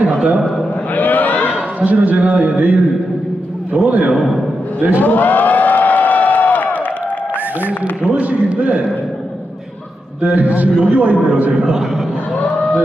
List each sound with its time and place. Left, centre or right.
0.9 s a sound: left
1.8 s a man's voice: right
5.0 s a sound: left
8.0 s a man's voice: right
10.2 s a man's voice: right
11.8 s a man's voice: centre